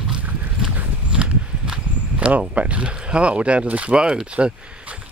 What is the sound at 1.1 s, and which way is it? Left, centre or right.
Clip-clop, right.